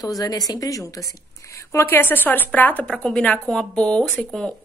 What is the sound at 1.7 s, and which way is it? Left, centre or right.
Speech, left.